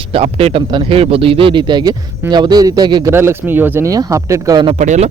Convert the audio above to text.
Update ಅಂತಲೇ ಹೇಳ್ಬೋದು. ಇದೇ ರೀತಿಯಾಗಿ ಯಾವುದೇ ರೀತಿಯಾಗಿ ಗೃಹಲಕ್ಷ್ಮಿ ಯೋಜನೆಯ ಅಪ್ಡೇಟ್ಗಳನ್ನು ಪಡೆಯಲು.